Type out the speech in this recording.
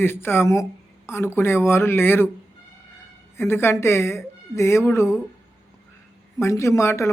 ఇస్తాము అనుకునేవారు లేరు. ఎందుకంటే దేవుడు మంచి మాటలు.